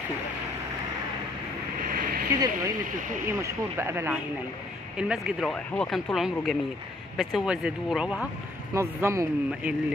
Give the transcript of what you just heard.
سيدي إبراهيم الدسوقي مشهور بأبا العينين. المسجد رائع، هو كان طول عمره جميل، بس هو زادوه روعه، نظموا.